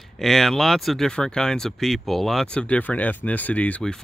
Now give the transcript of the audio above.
And lots of different kinds of people, lots of different ethnicities we